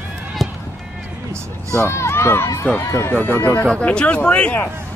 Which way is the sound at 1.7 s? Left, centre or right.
Left.